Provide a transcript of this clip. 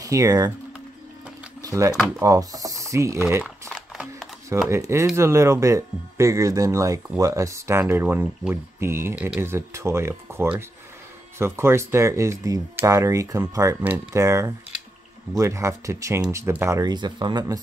Here to let you all see it. So it is a little bit bigger than like what a standard one would be. It is a toy, of course. So of course there is the battery compartment there. Would have to change the batteries. If I'm not mistaken.